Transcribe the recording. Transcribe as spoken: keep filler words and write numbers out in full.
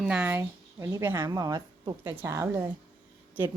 นาย วันนี้ไปหาหมอปลุกแต่เช้าเลย เจ็ด